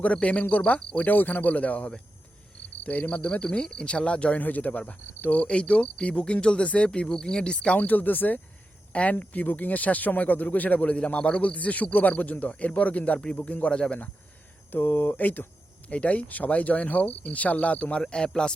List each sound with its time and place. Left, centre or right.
0.0 s speech: left
7.8 s speech: left; by 14.0 s centre
14.7 s speech: left
18.0 s speech: centre